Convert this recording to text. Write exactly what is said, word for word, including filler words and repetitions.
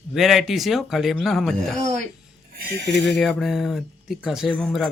Variety છે હો, ખાલી એમ ના સમજતા. ખીચડી ભેગી આપણે તીખા સેવ મમરા.